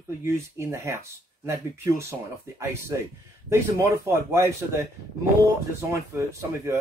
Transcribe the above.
Use in the house, and that'd be pure sine off the AC. These are modified waves, so they're more designed for some of your